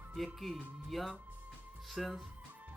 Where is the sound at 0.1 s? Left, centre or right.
Centre.